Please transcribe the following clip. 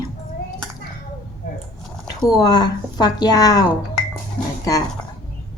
ถั่วฝักยาว แล้วก็